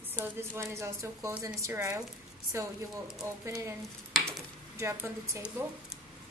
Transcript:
So this one is also closed and sterile. So you will open it and drop on the table.